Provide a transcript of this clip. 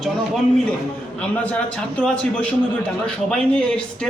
জনগণ মিলে আমরা যারা ছাত্র আছি বৈষম্য বিরুদ্ধে, আমরা সবাই নিয়ে এর স্টেপ।